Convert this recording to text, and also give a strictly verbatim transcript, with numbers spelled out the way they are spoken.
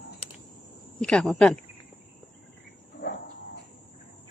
นี่ค่ะเพื่อน